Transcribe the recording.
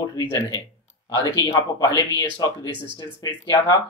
Reason है। देखिए यहाँ पर पहले भी ये stock resistance face किया था।